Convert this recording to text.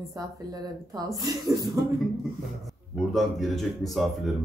Misafirlere bir tavsiyeniz var mı? Buradan gelecek misafirlerimize.